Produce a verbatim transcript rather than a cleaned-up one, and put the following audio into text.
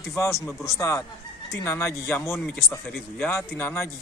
Βάζουμε μπροστά την ανάγκη για μόνιμη και σταθερή δουλειά, την ανάγκη.